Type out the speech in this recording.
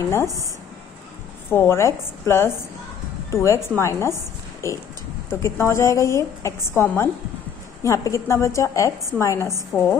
Minus 4x plus 2x minus 8। तो कितना हो जाएगा ये x common, यहाँ पे कितना बचा x minus 4।